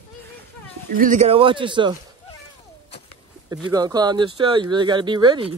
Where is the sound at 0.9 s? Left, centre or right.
Right.